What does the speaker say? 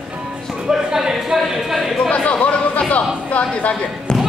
動かそう、ボール動かそう。サンキューサンキュー。